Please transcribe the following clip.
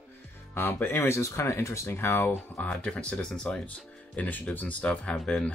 But anyways, it's kind of interesting how different citizen science initiatives and stuff have been